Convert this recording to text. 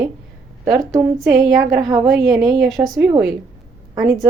तर तुमचे या ग्रहावर येणे यशस्वी होईल. आणि जर.